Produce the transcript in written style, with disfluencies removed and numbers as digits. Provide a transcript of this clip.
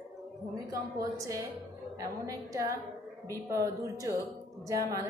ভূমিকম্প হচ্ছে এমন একটা বিপদ দুর্যোগ যা মানুষ।